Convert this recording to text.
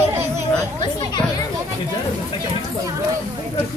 It does. It's like a handle.